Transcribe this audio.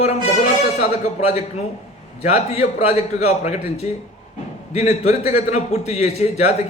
బహుళార్థ సాధక ప్రాజెక్టును జాతీయ ప్రాజెక్టుగా ప్రకటించి దీన్ని త్వరితగతిన పూర్తి చేసి జాతికి.